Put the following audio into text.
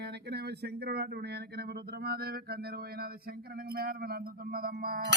వెనకనేమో శంకరుడు, అటు వెనకనేమో రుద్రమాదేవి కన్నీరు పోయినది. శంకరునికి మేర అందుతున్నదమ్మా.